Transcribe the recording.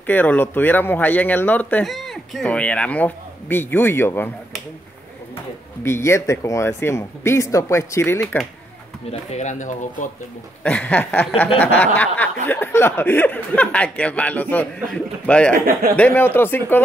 Pero lo tuviéramos allá en el norte, tuviéramos billuyo, ¿va? Billetes, como decimos. Pisto, pues, chirilica. Mira qué grandes ojocotes, Ay, qué malos son. Vaya, deme otros $5.